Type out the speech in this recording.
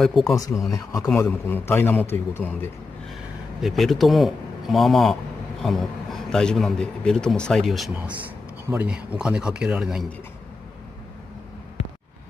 交換するのはね、あくまでもこのダイナモということなんで、でベルトもまあまあ大丈夫なんで、ベルトも再利用します。あんまりね、お金かけられないんで。